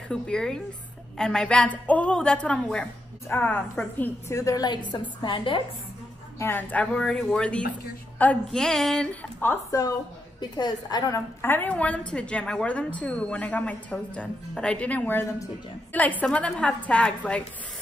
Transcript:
Hoop earrings and my Vans. Oh, that's what I'm gonna wear. From Pink too. They're like some spandex, and I've already wore these again also because I don't know. I haven't even worn them to the gym. I wore them to when I got my toes done, but I didn't wear them to the gym. Like some of them have tags, like.